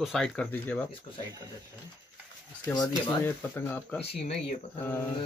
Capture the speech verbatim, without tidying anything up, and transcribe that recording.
तो साइड कर दीजिए आप, इसको साइड कर देते हैं। इसके बाद इसी में एक पतंग आपका, इसी में ये पतंग।